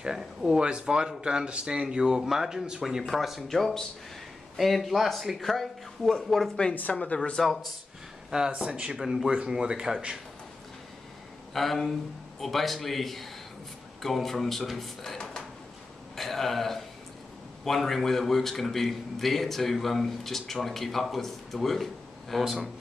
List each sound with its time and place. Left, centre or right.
0.0 s speech: centre
0.5 s speech: centre
3.0 s a man's voice: centre
6.9 s speech: left
7.3 s a man's voice: centre
8.5 s speech: right
8.9 s speech: centre
11.5 s a man's voice: centre
16.2 s a man's voice: centre
22.4 s speech: centre